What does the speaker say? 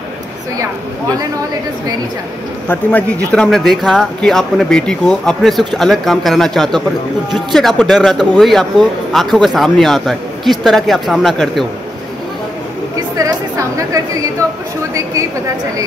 So yeah, all in all it is very challenging. Fatima ji, जिस तरह हमने देखा कि आप अपने बेटी को अपने से कुछ अलग काम कराना चाहते हो, पर जिससे आपको डर रहता है वही आपको आंखों के सामने आता है, किस तरह के आप सामना करते हो? किस तरह से सामना करती हूँ ये तो आपको शो देख के ही पता चलेगा।